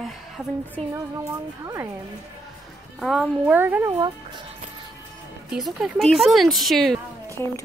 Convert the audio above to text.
Haven't seen those in a long time. We're gonna look. These look like my cousin's shoes. Came to